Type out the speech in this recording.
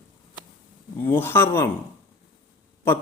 Muharram.